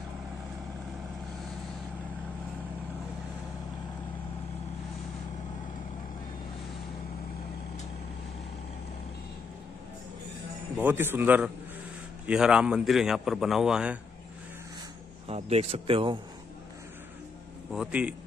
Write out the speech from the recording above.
बहुत ही सुंदर यह राम मंदिर यहाँ पर बना हुआ है, आप देख सकते हो। बहुत ही।